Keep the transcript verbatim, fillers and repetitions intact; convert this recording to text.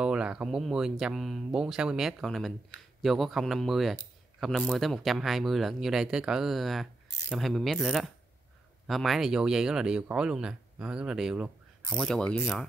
Là không bốn mươi một trăm bốn sáu mươi mét, còn này mình vô có không năm mươi rồi, không năm mươi tới một trăm hai mươi lận, như đây tới cỡ một trăm hai mươi mét nữa đó. Đó, máy này vô dây rất là đều cối luôn nè, đó, rất là đều luôn, không có chỗ bự chỗ nhỏ.